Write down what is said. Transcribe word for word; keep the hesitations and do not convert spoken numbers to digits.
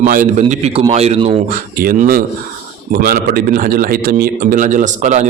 ബന്ധിപ്പിക്കുമായിരുന്നു എന്ന് ബഹുമാനപ്പെട്ട ഇബ്നു ഹജർ ഹൈത്തമി, ഇബ്നു ഹജർ അസ്ഖലാനി.